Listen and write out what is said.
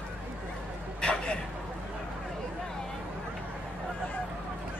かける。